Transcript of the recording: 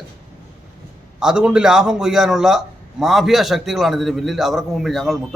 അതുകൊണ്ട് ലാഭം കൊയ്യാനുള്ള മാഫിയ ശക്തികളാണ് ഇതിന് പിന്നിൽ. അവർക്ക് മുമ്പിൽ ഞങ്ങൾ.